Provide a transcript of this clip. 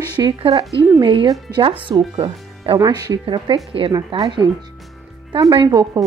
Xícara e meia de açúcar. É uma xícara pequena, tá, gente? Também vou